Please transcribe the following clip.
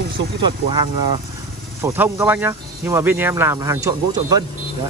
Số kỹ thuật của hàng phổ thông các bác nhá. Nhưng mà bên nhà em làm là hàng trộn gỗ trộn vân. Đấy.